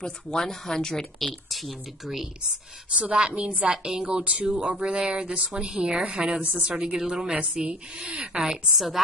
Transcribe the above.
With 118 degrees. So that means that angle 2 over there, this one here, I know this is starting to get a little messy, right? So that